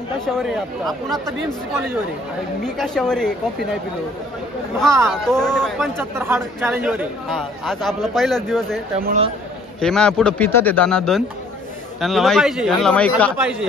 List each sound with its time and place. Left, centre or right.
0.2 s speech: centre
2.6 s speech: centre
5.0 s speech: centre
9.0 s speech: right
9.8 s speech: centre